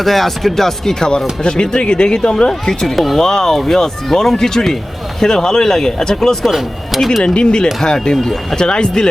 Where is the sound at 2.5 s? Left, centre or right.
Centre.